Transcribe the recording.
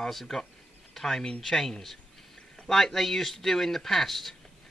Have got timing chains like they used to do in the past.